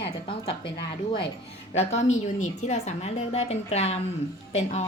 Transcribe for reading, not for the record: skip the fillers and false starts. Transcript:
จะต้องจับเวลาด้วย แล้วก็มี unit ที่เราสามารถเลือกได้เป็นกรัม เป็นอ